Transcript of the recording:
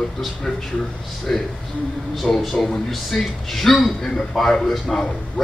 What the scripture says. So when you see Jew in the Bible, it's not a